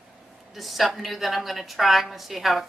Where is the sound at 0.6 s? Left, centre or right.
Centre.